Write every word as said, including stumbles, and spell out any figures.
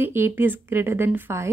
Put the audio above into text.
Eight is greater than five.